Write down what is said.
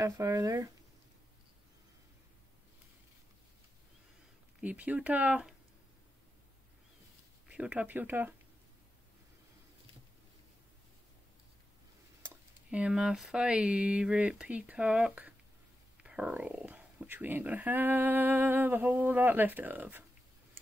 Sapphire there. The pewter. Pewter, pewter. And my favorite peacock pearl, which we ain't gonna have a whole lot left of.